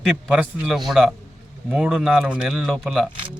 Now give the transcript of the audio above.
ఎట్టి పరిస్థితుల్లో కూడా 3-4 నెలల లోపల.